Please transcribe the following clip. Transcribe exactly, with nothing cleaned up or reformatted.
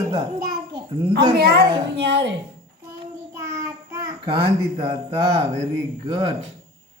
இந்த அவங்க யாரு, இவங்க யாரு? காந்தி தாத்தா, வெரி குட்.